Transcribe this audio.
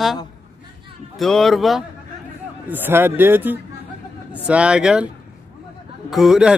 7, 8, 9, 10.